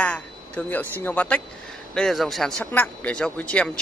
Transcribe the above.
Thương hiệu Sinovatex. Đây là dòng sàn sắc nặng để cho quý chị em.